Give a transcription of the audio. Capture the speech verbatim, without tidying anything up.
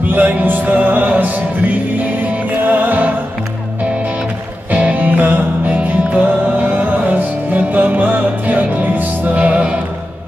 Πλάι μου στα συντρίμμια, να με κοιτάς με τα μάτια κλειστά.